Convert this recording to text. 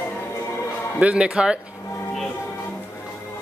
This is Nick Hart. Yeah.